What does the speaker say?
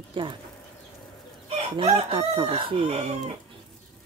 จ้ะ แล้วตัดเข้าไปซื้ออัน